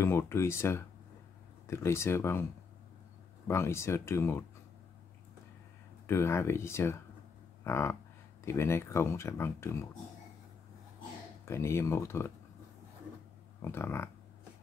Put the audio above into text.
1 trừ x, tức là x bằng x trừ 1 trừ 2 với x. Đó, thì bên này 0 sẽ bằng trừ 1. Cái này mâu thuẫn không thỏa mãn.